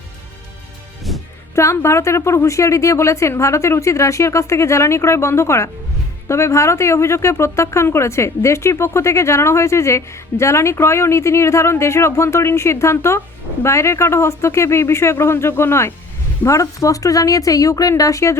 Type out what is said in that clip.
Trump ভারতের ওপর হুঁশিয়ারি দিয়ে বলেছেন, ভারতের উচিত রাশিয়ার কাছ থেকে জ্বালানি ক্রয় বন্ধ করা। তবে ভারত এই অভিযোগকে প্রত্যাখ্যান করেছে। দেশটির পক্ষ থেকে জানানো হয়েছে যে জ্বালানি ক্রয় ও নীতি নির্ধারণ দেশের অভ্যন্তরীণ সিদ্ধান্ত, বাইরের কারো হস্তক্ষেপ এই বিষয়ে গ্রহণযোগ্য নয়। ভারত স্পষ্ট জানিয়েছে, ইউক্রেন রাশিয়া।